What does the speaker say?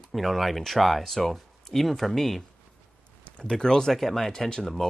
not even try. So even for me, the girls that get my attention the most